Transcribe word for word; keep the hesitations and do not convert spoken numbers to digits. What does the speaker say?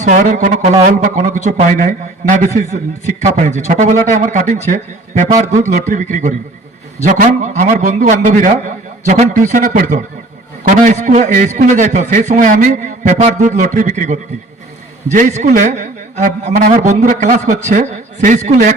শহরের কোনো কোলাহল বা কোনো কিছু পাই নাই, না বেশি শিক্ষা পাইছি। ছোটবেলাটা আমার কাটিংছে পেপার, দুধ, লটারি বিক্রি করি। যখন আমার বন্ধু বান্ধবীরা যখন টিউশনে পড়তো, কোনো স্কুল স্কুলে যাইতো, সেই সময় আমি পেপার, দুধ, লটারি বিক্রি করতি। যে স্কুলে আহ, মানে আমার বন্ধুরা ক্লাস করছে, সেই স্কুলে।